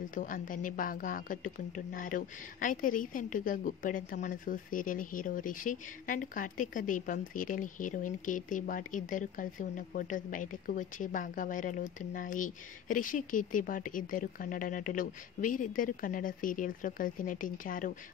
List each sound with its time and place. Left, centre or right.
0.1 s a woman's voice: left